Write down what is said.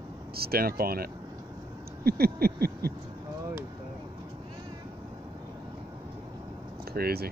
Stamp on it. Oh, Crazy.